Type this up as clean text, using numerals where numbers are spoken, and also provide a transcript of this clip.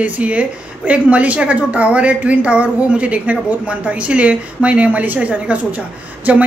जैसी है। एक मलेशिया का जो टावर है, ट्विन टावर, वो मुझे देखने का बहुत मन था, इसीलिए मैंने मलेशिया जाने का सोचा। जब मैं